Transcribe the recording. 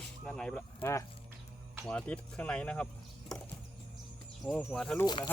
ด้านในไปละ หัวติดข้างในนะครับ โอ้ หัวทะลุนะครับ